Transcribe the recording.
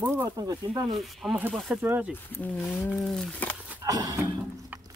뭐가 어떤가 진단을 한번 해줘야지.